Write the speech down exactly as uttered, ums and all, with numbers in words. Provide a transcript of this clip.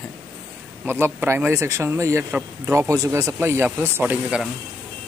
मतलब primary section में ये ड्रॉप हो चुका है सप्लाई, ये आपको शॉर्टिंग के कारण।